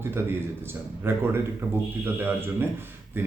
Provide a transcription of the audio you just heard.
বক্তৃতা দিয়ে যেতে চান, রেকর্ডেড একটা বক্তৃতা দেওয়ার জন্যে তিনি।